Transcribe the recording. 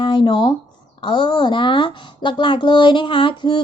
ๆเนาะ เออนะ หลักๆเลยนะคะคือ